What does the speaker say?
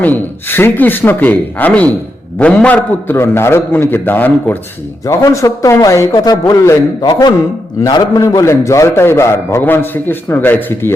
আমি শ্রীকৃষ্ণকে, আমি ব্রহ্মার পুত্র নারদমুনিকে দান করছি। যখন সত্যভামা এই কথা বললেন, তখন নারদমুনি বললেন, জলটা এবার ভগবান শ্রীকৃষ্ণের গায়ে ছিটিয়ে।